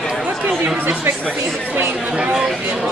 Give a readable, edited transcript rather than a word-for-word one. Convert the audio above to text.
What can viewers expect to see between Monroe and